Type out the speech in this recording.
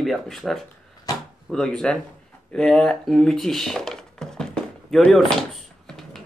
Yapmışlar. Bu da güzel. Ve müthiş. Görüyorsunuz.